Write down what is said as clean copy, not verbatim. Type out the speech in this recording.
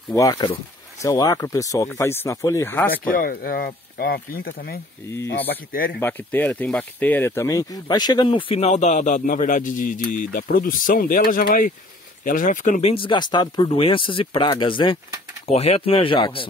O ácaro. Esse é o ácaro, pessoal, que faz isso na folha e raspa. Esse daqui, ó, é uma pinta também. Isso. É uma bactéria. Bactéria, tem bactéria também. Tudo. Vai chegando no final na verdade, da produção dela, ela já vai ficando bem desgastada por doenças e pragas, né? Correto, né, Jackson?